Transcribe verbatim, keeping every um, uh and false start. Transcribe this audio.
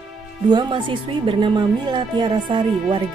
Dua mahasiswi bernama Mila Tiarasari, warga